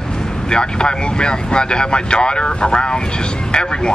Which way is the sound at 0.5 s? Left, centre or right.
Left.